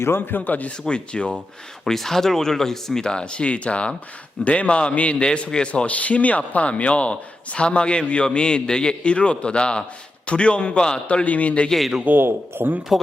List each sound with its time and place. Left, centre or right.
0.0 s a man's voice: left
0.9 s a man's voice: left
1.8 s a man's voice: centre; by 5.1 s left
5.2 s a man's voice: centre
5.8 s a man's voice: left
11.1 s a man's voice: left
12.2 s speech: right